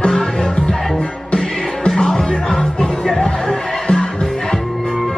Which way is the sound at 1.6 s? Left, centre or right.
Left.